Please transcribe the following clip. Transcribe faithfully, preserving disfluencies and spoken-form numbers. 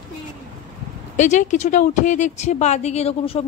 এই যে কিছুটা উঠে দেখছি বাঁদিকে এরকম সব।